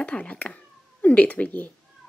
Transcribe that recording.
አላቅም። እንዴት ብዬ?